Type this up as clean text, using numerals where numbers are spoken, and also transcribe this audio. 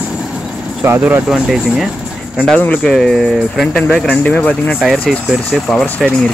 So அது ஒரு அட்வான்டேஜுங்க. ரெண்டாவது உங்களுக்கு front and back ரெண்டுமே பார்த்தீங்கன்னா டயர் சைஸ் பெருசு, பவர் ஸ்டேரிங்.